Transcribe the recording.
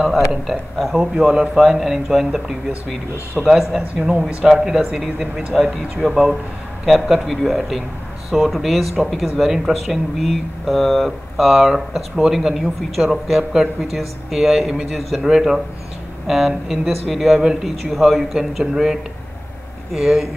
Irontech. I hope you all are fine and enjoying the previous videos. So guys, as you know, we started a series in which I teach you about CapCut video editing. So today's topic is very interesting. We are exploring a new feature of CapCut, which is AI images generator. And in this video, I will teach you how you can generate AI